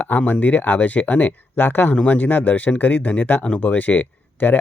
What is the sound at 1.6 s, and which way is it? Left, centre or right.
Speech, left.